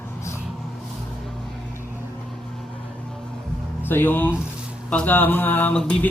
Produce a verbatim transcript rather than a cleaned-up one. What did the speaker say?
So yung pag uh, mga magbibit